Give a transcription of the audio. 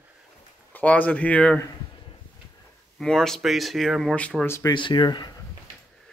Closet here, more space here, more storage space here.